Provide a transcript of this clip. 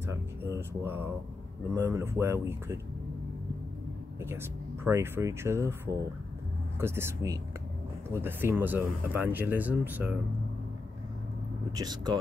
Spectacular as well. The moment of where we could, I guess, pray for each other for, because this week, well, the theme was evangelism, so we just got